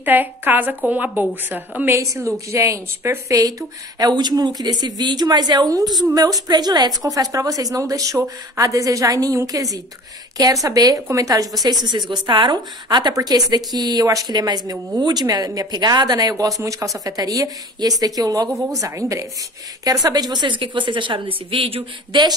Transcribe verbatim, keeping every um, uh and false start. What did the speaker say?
Até casa com a bolsa. Amei esse look, gente. Perfeito. É o último look desse vídeo, mas é um dos meus prediletos. Confesso pra vocês, não deixou a desejar em nenhum quesito. Quero saber o comentário de vocês, se vocês gostaram. Até porque esse daqui, eu acho que ele é mais meu mood, minha, minha pegada, né? Eu gosto muito de calça alfaiataria. E esse daqui eu logo vou usar em breve. Quero saber de vocês o que que vocês acharam desse vídeo. Deixe